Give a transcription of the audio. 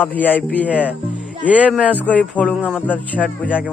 VIP है ये, मैं उसको भी फोड़ूंगा मतलब छठ पूजा के।